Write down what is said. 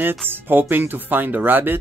Hoping to find the rabbit.